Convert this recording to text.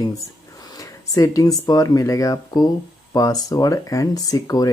Settings पर मिलेगा आपको password and security.